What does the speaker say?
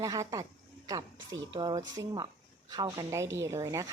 นะคะ ตัดกับสีตัวรถซึ่งเหมาะเข้ากันได้ดีเลยนะคะ